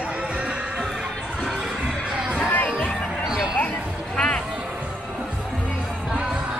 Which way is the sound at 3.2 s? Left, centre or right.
Centre.